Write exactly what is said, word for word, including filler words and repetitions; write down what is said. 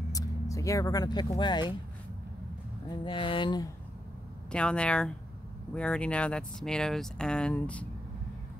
So yeah, we're gonna pick away. And then down there, we already know that's tomatoes and